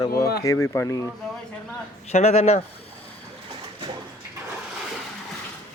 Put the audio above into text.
हे बी पाणी. शरणात.